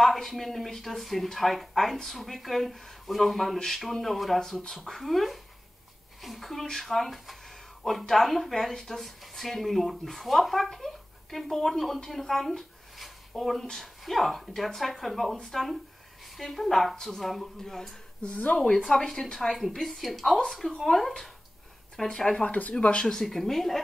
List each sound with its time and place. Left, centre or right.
0.0 s a woman's voice: centre
22.1 s speech: centre
22.4 s speech: left
23.0 s speech: centre